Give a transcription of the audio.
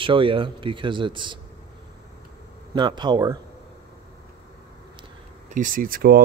Show you because it's not power. These seats go all